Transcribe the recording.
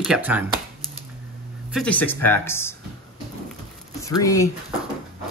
Recap time. 56 packs, 3